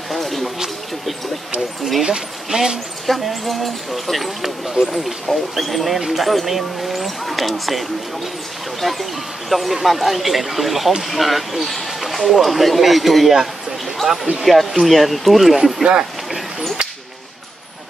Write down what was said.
នេះទៅមែនចាំខ្ញុំ តែណែនដាក់ណែនចាញ់សេន ចង់មានបានអញ តែទុំលហំ អូមេទូយ៉ាពីកាទូយ៉ាទូលណា។